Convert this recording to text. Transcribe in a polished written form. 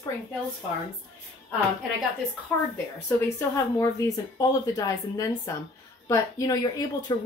Whispering Hills Farms, and I got this card there. So they still have more of these and all of the dies and then some. But, you know, you're able to